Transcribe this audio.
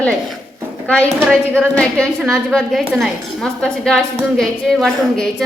काही करायची गरज नाही, टेन्शन अजिबात घ्यायचं नाही. मस्त अशी डाळ शिजून घ्यायची, वाटून घ्यायची.